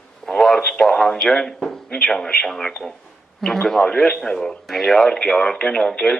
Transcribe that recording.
Վարձ պահանջեն, ինչ է նշանակում։ Դու գնալու ես նեղող։ Իհարկե, արդեն ընտրել։